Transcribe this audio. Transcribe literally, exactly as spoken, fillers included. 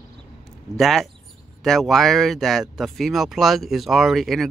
That, that wire, that the female plug is already integrated.